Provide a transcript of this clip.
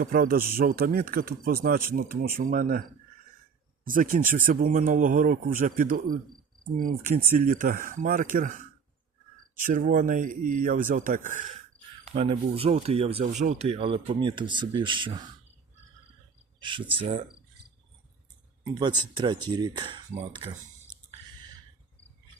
Правда, жовта мітка тут позначена, тому що в мене закінчився був минулого року вже в кінці літа маркер червоний, і я взяв так, в мене був жовтий, я взяв жовтий, але помітив собі, що це 23-й рік матка.